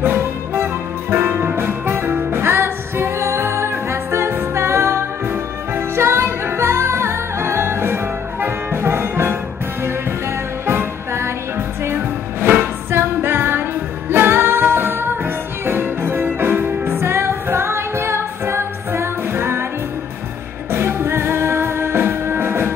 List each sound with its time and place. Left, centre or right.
0.0 s music: right
10.7 s music: right
20.7 s music: right